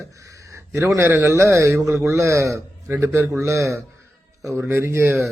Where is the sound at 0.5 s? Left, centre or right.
Right.